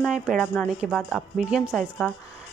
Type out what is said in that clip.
बनाएं। पेड़ा बनाने के बाद आप मीडियम साइज़ का